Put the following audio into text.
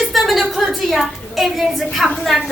Sistemini kurdu ya. Evlerinizin kapılarını.